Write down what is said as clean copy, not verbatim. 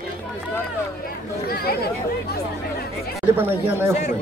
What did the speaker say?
Καλή Παναγία να έχουμε.